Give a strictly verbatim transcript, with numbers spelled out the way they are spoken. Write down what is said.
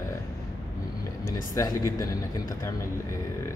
م- من السهل جدا انك انت تعمل.